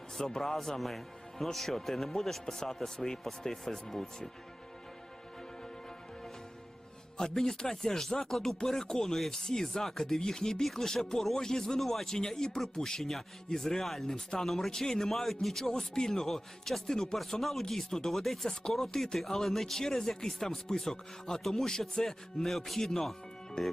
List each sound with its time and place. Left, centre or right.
0.2 s speech: centre
7.2 s speech: centre